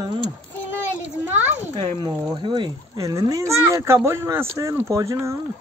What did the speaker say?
Senão eles morrem? É, morre, ué. É nenenzinho, acabou de nascer, não pode não.